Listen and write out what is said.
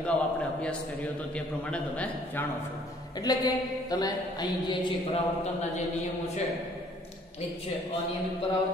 અગાઉ આપણે અભ્યાસ કર્યો હતો તે પ્રમાણે તમે જાણો છો. એટલે કે તમે અહીં જે છે પરાવર્તનના જે નિયમો છે, એક છે અનિયમિત પરાવર્તન.